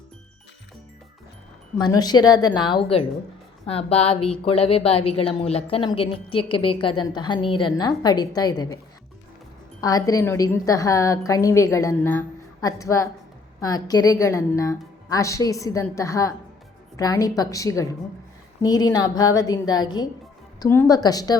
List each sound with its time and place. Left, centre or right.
1.8 s a woman's voice: centre
9.8 s a woman's voice: centre